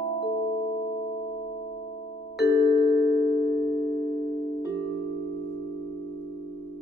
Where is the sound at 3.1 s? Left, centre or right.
Left.